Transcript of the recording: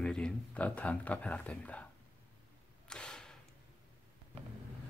내린 따뜻한 카페라떼입니다.